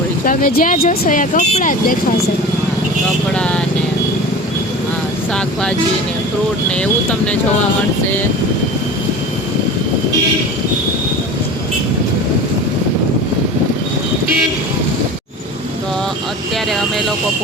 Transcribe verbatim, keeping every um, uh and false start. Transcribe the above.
તમે જ્યાં જોશો ત્યાં કપડાં જ દેખાશે. કપડાં ને હા, શાકભાજી ને ફ્રૂટ ને એવું તમને જોવા મળશે. તો અત્યારે અમે લોકો.